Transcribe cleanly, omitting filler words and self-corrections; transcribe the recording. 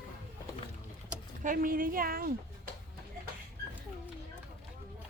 เคยมีหรือยัง